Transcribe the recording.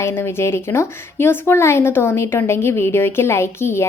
എന്ന് വിചാരിക്കണു. യൂസ്ഫുൾ ആയെന്ന് തോന്നിയിട്ടുണ്ടെങ്കിൽ വീഡിയോയ്ക്ക് ലൈക്ക് ചെയ്യുക.